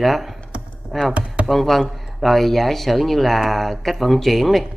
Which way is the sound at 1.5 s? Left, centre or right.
Centre.